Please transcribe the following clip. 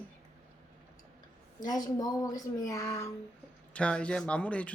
자, 지금 먹어보겠습니다. 자, 이제 마무리해.